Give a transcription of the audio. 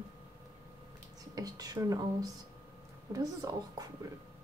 Sieht echt schön aus. Und das ist auch cool.